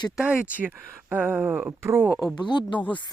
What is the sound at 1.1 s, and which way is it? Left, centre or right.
Speech, right.